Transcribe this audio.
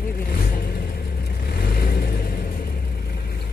Выберемся.